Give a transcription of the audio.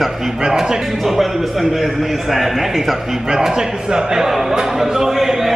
Talk to you, brother. Check this little brother with sunglasses on the inside, man. I can't talk to you, brother. Check this out. Go ahead, man.